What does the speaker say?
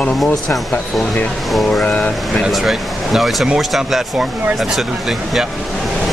On a Moorestown platform here, or That's right. No, it's a Moorestown platform. Moorestown. Absolutely. Yeah.